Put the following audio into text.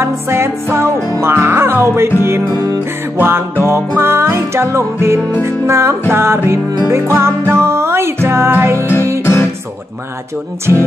นแสนเศร้าหมาเอาไปกิน วางดอกไม้จะลงดินน้ำตารินด้วยความน้อยใจ โสดมาจนชิน